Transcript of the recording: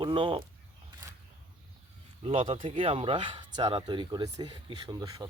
পূর্ণ লতা থেকে আমরা চারা তৈরি করেছি। কি সুন্দর।